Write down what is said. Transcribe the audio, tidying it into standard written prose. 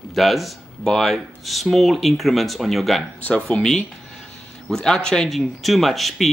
does by small increments on your gun. So for me, without changing too much speed,